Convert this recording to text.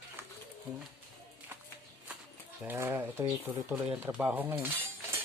Kaya ito ay tuloy-tuloy ang trabaho ngayon.